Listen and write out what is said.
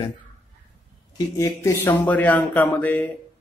की 1 ते 100 या अंकामध्ये.